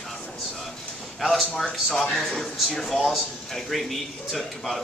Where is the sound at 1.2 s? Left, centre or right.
Centre.